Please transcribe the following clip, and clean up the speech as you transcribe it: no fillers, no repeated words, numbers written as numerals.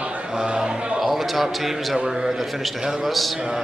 All the top teams that finished ahead of us.